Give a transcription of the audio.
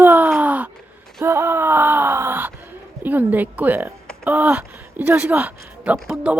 아, 아, 이건 내 거야. 아, 이 자식아, 나쁜 놈아.